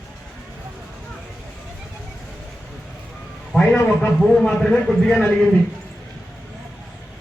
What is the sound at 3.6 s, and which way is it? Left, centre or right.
Speech, centre.